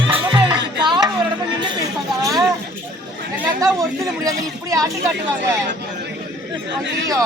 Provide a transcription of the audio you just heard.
என்னம்மா எனக்கு காது ஒரு இடத்துல நின்று பேசாதான் என்னதான் ஒருத்தர முடியாது, இப்படி ஆட்டி காட்டுவாங்க. ஐயோ.